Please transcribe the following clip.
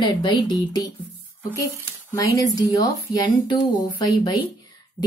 By dt. Okay, minus d of N2O5 by.